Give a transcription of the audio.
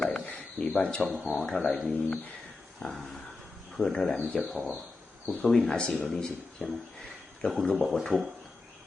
ไหร่มีบ้านช่องหอเท่าไหร่มี เพื่อนเท่าไหร่มันจะพอ คุณก็วิ่งหาสิ่งเหล่านี้สิใช่ไหม แล้วคุณก็บอกว่าทุกข์